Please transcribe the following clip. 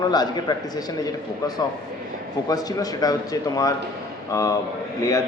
হলো আজকের প্র্যাকটিস সেশনে যেটা ফোকাস ছিল সেটা হচ্ছে তোমার প্লেয়ার।